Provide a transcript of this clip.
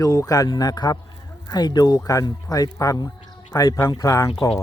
ดูกันนะครับ ให้ดูกันไป พลางๆก่อน